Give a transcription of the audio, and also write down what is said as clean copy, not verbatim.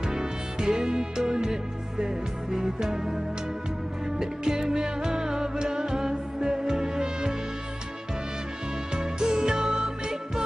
Siento necesidad de que me abraces. No me